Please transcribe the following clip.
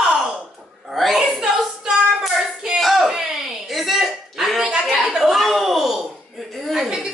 All right. It's those Starburst candy canes. Is it? I think I can't get the Oh, it is. I can't get